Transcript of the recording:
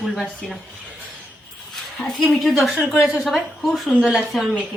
ভুল বাসছি না। আজকে মিঠুর দর্শন করেছে সবাই, খুব সুন্দর লাগছে আমার মেয়েকে।